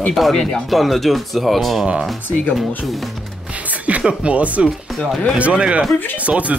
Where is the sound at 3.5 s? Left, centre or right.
Right.